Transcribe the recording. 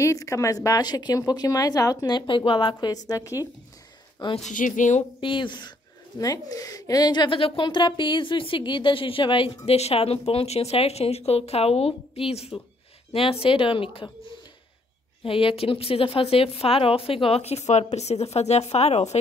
Fica mais baixo aqui, um pouquinho mais alto, né? Pra igualar com esse daqui, antes de vir o piso, né? E a gente vai fazer o contrapiso, em seguida a gente já vai deixar no pontinho certinho de colocar o piso, né? A cerâmica. Aí aqui não precisa fazer farofa igual aqui fora, precisa fazer a farofa.